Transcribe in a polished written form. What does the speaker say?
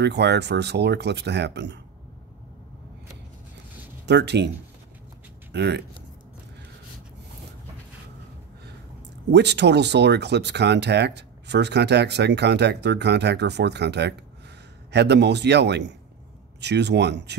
Required for a solar eclipse to happen? 13. All right. Which total solar eclipse contact, first contact, second contact, third contact, or fourth contact, had the most yelling? Choose one.